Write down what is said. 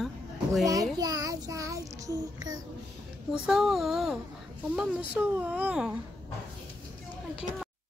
왜? 무서워. 엄마 무서워. 하지마.